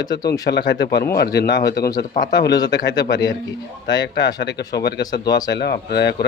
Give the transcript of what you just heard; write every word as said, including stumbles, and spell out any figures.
তো ইনশাল্লাহ খাইতে পারবো, আর যে না হয় তখন সাথে পাতা হলে যাতে খাইতে পারি আর কি। তাই একটা আশা রেখে সবার কাছে দোয়া চাইলাম, আপনারা করে।